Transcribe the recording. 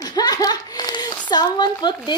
Someone put this.